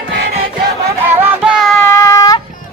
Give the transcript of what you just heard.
Manajemen Airlangga.